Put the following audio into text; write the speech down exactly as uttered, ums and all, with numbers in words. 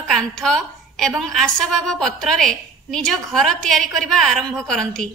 କାନ୍ଥ ଏବଂ ଆସବାବପତ୍ରରେ ନିଜ ଘର ତିଆରି କରିବା ଆରମ୍ଭ କରନ୍ତି।